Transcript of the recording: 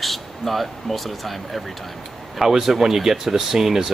Not most of the time, every time. How is it when you get to the scene? Is